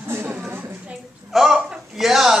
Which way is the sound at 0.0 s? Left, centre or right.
Right.